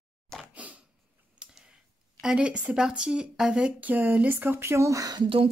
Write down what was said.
Allez, c'est parti avec les scorpions. Donc,